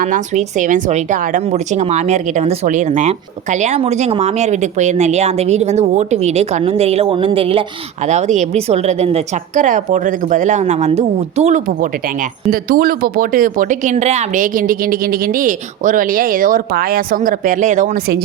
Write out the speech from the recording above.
நான் தான் ஸ்வீட் செய்வேன்னு சொல்லிட்டு அடம் பிடிச்சி எங்கள் மாமியார் கிட்ட வந்து சொல்லியிருந்தேன். கல்யாணம் முடிஞ்சு எங்கள் மாமியார் வீட்டுக்கு போயிருந்தேன் இல்லையா, அந்த வீடு வந்து ஓட்டு வீடு, கண்ணும் தெரியல ஒன்றும் தெரியல. அதாவது எப்படி சொல்கிறது, இந்த சக்கரை போடுறதுக்கு பதிலாக நான் வந்து தூளுப்பு போட்டுட்டேங்க. இந்த தூளுப்பு போட்டு போட்டு கிண்டுறேன். அப்படியே கிண்டி கிண்டி கிண்டி கிண்டி ஒரு வழியாக ஏதோ ஒரு பாயாசங்கிற பேரில் ஏதோ ஒன்று செஞ்சு.